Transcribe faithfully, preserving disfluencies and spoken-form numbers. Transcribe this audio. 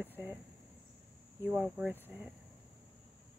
It. You are worth it.